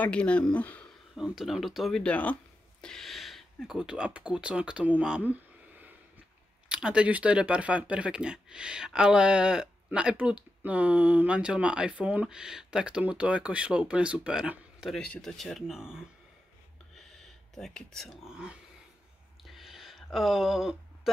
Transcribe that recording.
Pluginem. Já to dám do toho videa. Jakou tu apku, co k tomu mám. A teď už to jde perfektně. Ale na Apple, no, manžel má iPhone, tak tomu to jako šlo úplně super. Tady ještě ta černá. To je taky celá.